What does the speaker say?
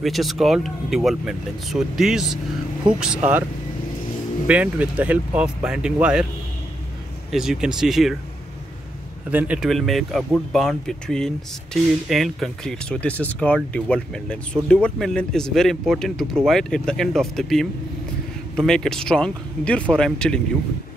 Which is called development length. So these hooks are bent with the help of binding wire, as you can see here. Then it will make a good bond between steel and concrete. So this is called development length. So development length is very important to provide at the end of the beam to make it strong. Therefore, I am telling you.